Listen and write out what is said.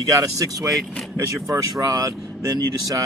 You got a 6-weight as your first rod, then you decide